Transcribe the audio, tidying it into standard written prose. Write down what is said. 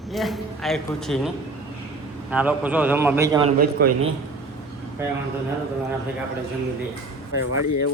એ આ ખુશી નહીં. આ લોકો જો જમવા બેસી જવાનું, બચ કોઈ નહીં, કઈ વાંધો નહીં. તો મારા ભેગા આપણે જમી લઈએ. ભાઈ વાડી.